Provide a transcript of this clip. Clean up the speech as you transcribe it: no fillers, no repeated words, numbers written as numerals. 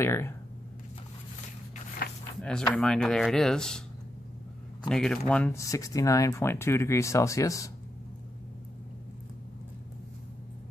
As a reminder, there it is, negative 169.2 degrees Celsius.